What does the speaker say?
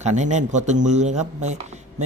ขันให้แน่นพอตึงมือนะครับ ไม่